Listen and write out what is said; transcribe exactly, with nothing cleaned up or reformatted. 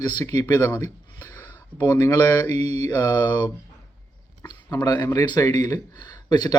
Just keep ചെയ്താൽ മതി. അപ്പോൾ നിങ്ങൾ ഈ ആ, നമ്മുടെ എമിറേറ്റ്സ് I ഡിയിൽ വെച്ചിട്ട്.